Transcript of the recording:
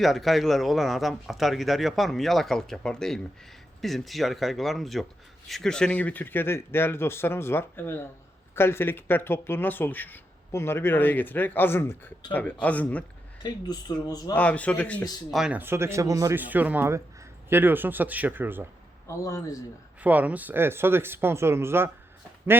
Ticari kaygıları olan adam atar gider yapar mı? Yalakalık yapar değil mi? Bizim ticari kaygılarımız yok. Şükür senin gibi Türkiye'de değerli dostlarımız var. Evet. Kaliteli ekipler topluluğu nasıl oluşur? Bunları bir araya getirerek azınlık. Tabii azınlık. Tek düsturumuz var. Abi Sodex'te. En iyisini Aynen. Sodex'e bunları istiyorum abi. Geliyorsun, satış yapıyoruz abi. Allah'ın izniyle. Fuarımız. Evet, Sodex sponsorumuz da. Ne?